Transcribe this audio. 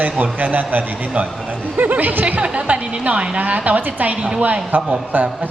ช่คนแค่หน้าตาดีนิดหน่อยเท่านั้นเอง ไม่ใช่คนหน้าตาดีนิดหน่อยนะคะ แต่ว่าจิตใจดีด้วย ครับผมแต่ไม่